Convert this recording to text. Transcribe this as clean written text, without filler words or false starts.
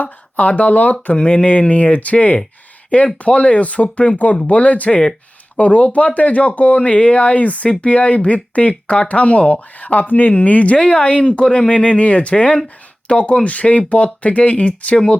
আদালত মেনে নিয়েছে। এর ফলে সুপ্রিম কোর্ট বলেছে, রোপাতে যখন এআই সিপিআই ভিত্তিক কাঠামো আপনি নিজেই আইন করে মেনে নিয়েছেন, তখন সেই পথ থেকে ইচ্ছে মতো।